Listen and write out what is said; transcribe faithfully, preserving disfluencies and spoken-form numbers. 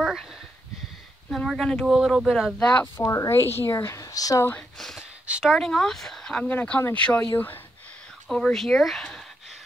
Then we're gonna do a little bit of that fort right here. So starting off, I'm gonna come and show you over here.